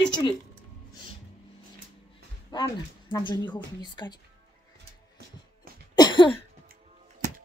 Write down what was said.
Ладно, нам женихов не искать.